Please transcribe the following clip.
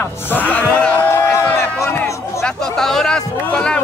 Tostadoras, eso le pone. Las tostadoras son las